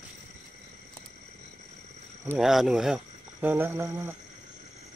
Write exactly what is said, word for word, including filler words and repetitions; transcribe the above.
Nó ngã ên rồi thấy không? Nó nó nó nó.